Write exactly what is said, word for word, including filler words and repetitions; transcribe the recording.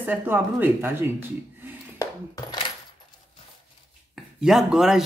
Certo, eu abro ele, tá, gente? E agora,